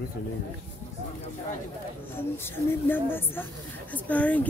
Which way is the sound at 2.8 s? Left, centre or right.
Centre.